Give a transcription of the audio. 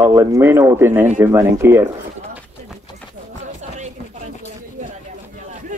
Alle minuutin ensimmäinen kierros.